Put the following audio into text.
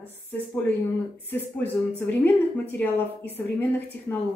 с использованием современных материалов и современных технологий.